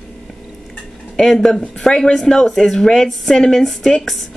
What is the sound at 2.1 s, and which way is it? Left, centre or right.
A woman's voice, centre.